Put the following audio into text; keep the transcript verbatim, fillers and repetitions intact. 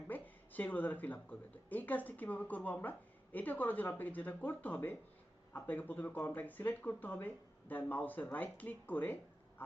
থাকবে সেগুলো তারা ফিল আপ করবে। তো এই কাজটা কিভাবে করব আমরা? এটা করার জন্য আপনাকে যেটা করতে হবে, আপনাকে প্রথমে কলামটাকে সিলেক্ট করতে হবে, দেন মাউসের রাইট ক্লিক করে।